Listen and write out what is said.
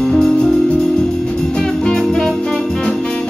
(no speech)